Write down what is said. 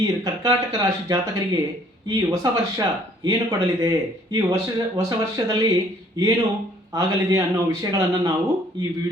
ಈ ಕರ್ಕಾಟಕ ರಾಶಿ ಜಾತಕರಿಗೆ ಈ ಹೊಸ ವರ್ಷ ಏನು ಕೊಡಲಿದೆ, ಈ ಹೊಸ ವರ್ಷದಲ್ಲಿ ಏನು ಆಗಲಿದೆ ಅನ್ನೋ ವಿಷಯಗಳನ್ನು ನಾವು ಈ.